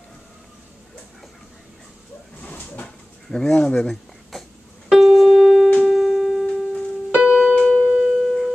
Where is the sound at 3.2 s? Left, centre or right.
Centre.